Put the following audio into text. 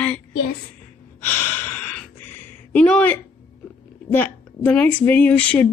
Yes. You know what? The next video should